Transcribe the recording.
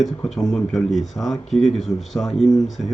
특허 전문 변리사, 기계기술사 임세혁.